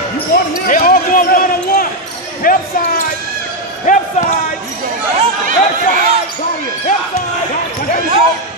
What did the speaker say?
They all going one-on-one. Help side. Help side. Help side. Help side. There you go.